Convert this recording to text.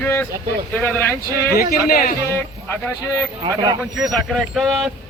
1080, 1100, 1101, 1125, 1151.